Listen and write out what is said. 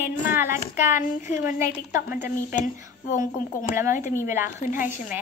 นมาละกัน คือมันใน TikTok มันจะมีเป็นวงกลมๆ แล้วมันก็จะมีเวลาขึ้นให้ใช่ไหม